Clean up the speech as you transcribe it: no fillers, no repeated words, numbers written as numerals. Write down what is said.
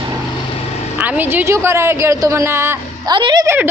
आम्ही जुजू करायला गेलतो म्हणा. अरे रे.